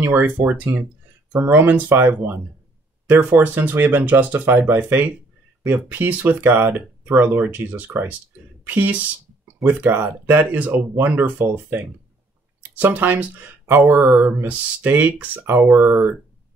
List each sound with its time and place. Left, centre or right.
0.0 s speech: right